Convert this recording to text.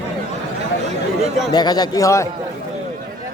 দেখা যাক কি হয়।